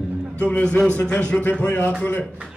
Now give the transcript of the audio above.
Dumnezeu să te ajute, băiatule!